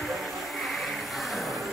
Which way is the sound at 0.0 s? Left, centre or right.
Centre.